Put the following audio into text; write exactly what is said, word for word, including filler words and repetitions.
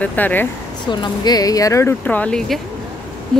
ಇರ್ತಾರೆ. ಸೊ ನಮಗೆ ಎರಡು ಟ್ರಾಲಿಗೆ.